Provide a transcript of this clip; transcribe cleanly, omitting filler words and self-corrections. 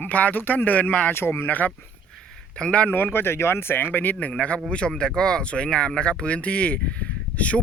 ผมพาทุกท่านเดินมาชมนะครับ ทางด้านโน้นก็จะย้อนแสงไปนิดหนึ่งนะครับคุณผู้ชมแต่ก็สวยงามนะครับ พื้นที่ ชุ่ม